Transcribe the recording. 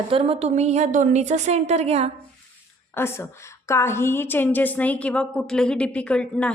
तर मग तुम्ही ह्या दोन्हीचं सेंटर घ्या. असं काहीही चेंजेस नाही किंवा कुठलंही डिफिकल्ट नाही.